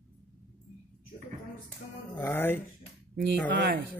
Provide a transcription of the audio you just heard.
Что ты там раскомандовался? Ай. Не ай.